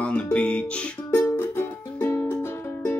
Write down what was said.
On the beach.